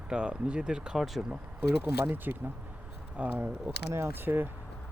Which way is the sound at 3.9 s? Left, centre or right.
Right.